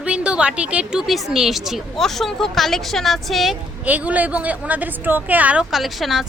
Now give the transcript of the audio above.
অরবিন্দ বাটিকের two piece নিয়ে এসেছি। অসংখ্য কালেকশন আছে এগুলো এবং ওনাদের স্টকে আরও কালেকশন আছে।